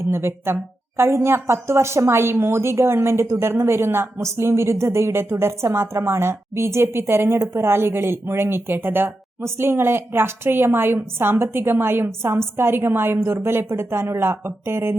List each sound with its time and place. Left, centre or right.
0.1 s speech: right